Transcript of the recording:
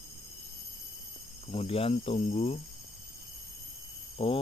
Kemudian tunggu. Oh,